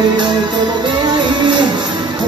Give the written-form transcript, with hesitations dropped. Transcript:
人と出会い。